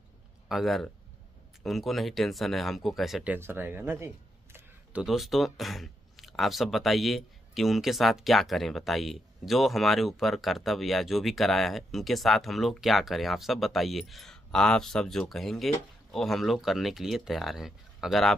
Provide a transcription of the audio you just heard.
अगर उनको नहीं टेंशन है, हमको कैसे टेंशन रहेगा ना जी। तो दोस्तों आप सब बताइए कि उनके साथ क्या करें, बताइए। जो हमारे ऊपर कर्तव्य या जो भी कराया है उनके साथ हम लोग क्या करें, आप सब बताइए। आप सब जो कहेंगे वो हम लोग करने के लिए तैयार हैं। अगर आप।